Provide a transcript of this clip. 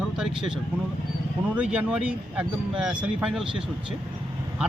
18 তারিখ শেষ হবে, 15ই জানুয়ারি একদম সেমিফাইনাল শেষ হচ্ছে।